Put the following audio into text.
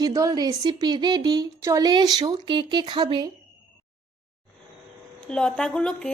শীতল recipe ready, চলে এসো কে কে খাবে। লতাগুলোকে।